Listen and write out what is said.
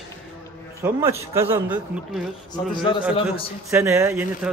Son maç kazandık, mutluyuz. Satıcılara selam olsun. Seneye yeni.